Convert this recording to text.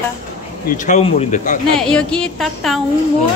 이 차운 물인데 네, 여기 따뜻한 물.